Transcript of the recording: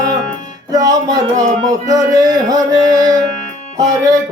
Rama Rama Hare Hare. Hare.